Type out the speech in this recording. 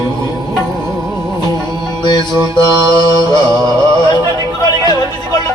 ವಂದಿಸುತ್ತಾಗ. ಅಷ್ಟ ದಿಕ್ಕುಗಳಿಗೆ ವಂದಿಸಿಕೊಳ್ಳುತ್ತಾ.